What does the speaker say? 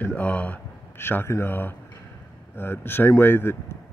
And awe, shock and awe. The same way that